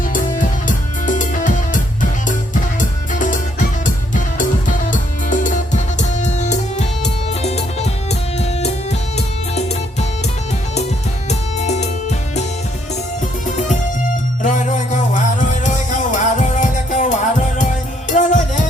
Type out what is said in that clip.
ร้อยร้อยก็ว่าร้อยร้อยก็ว่าร้อยร้อยแล้วก็ว่าร้อยร้อยร้อยร้อยแด